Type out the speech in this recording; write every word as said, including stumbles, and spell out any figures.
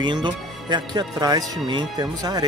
E aqui atrás de mim temos a